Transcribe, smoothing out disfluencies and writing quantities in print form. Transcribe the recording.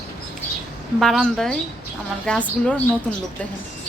বারান্দায় আমার গাছগুলোর নতুন লুক দেখেন।